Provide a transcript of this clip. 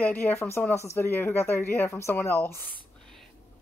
The idea from someone else's video who got their idea from someone else.